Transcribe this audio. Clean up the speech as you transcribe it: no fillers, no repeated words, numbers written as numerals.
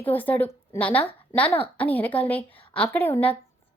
వస్తాడు. నానా నానా అని వెనకాలనే అక్కడే ఉన్న.